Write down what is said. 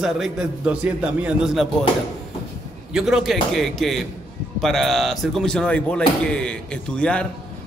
Esa recta es 200 millas, no se la puedo hacer. Yo creo que para ser comisionado de béisbol hay que estudiar.